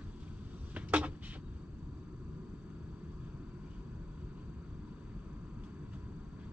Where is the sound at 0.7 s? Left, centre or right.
Right.